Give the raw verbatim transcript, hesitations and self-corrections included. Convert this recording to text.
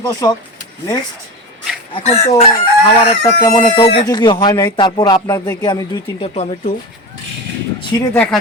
দর্শক, নেক্সট, এখন তো খাওয়ার একটা তেমন একটা উপযোগী হয় নাই, তারপর আপনাদেরকে আমি দুই তিনটা টমেটো ছিঁড়ে দেখা।